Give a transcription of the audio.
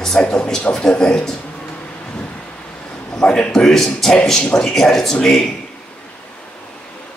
Ihr seid doch nicht auf der Welt, um einen bösen Teppich über die Erde zu legen.